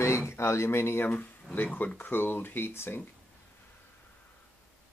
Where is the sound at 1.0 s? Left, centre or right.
Left.